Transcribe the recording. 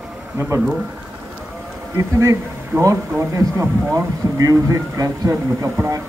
Number 2, इतने God goddess का forms, music, culture, कपड़ा।